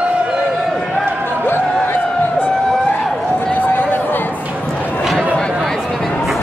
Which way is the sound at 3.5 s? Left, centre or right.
Left.